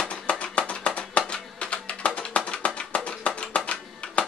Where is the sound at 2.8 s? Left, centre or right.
Left.